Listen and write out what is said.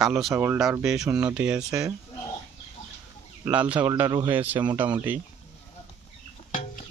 কালো ছাগলটার বেশ উন্নতি হয়েছে, লাল ছাগলটারও হয়েছে মোটামুটি।